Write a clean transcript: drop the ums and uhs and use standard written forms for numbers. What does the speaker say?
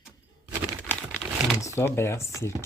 Niso beyaz sirke.